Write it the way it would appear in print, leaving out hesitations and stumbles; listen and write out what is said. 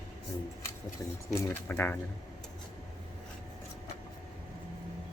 นี่ก็เป็นคู่มือธรรมดานะครับ